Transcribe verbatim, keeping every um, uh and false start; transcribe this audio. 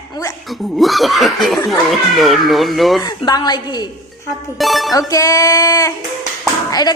No, no, no. বাংলায় কি? হাতি। ওকে, এটা।